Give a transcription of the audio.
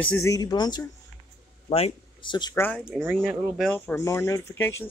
This is Edie Bluntzer. Like, subscribe, and ring that little bell for more notifications.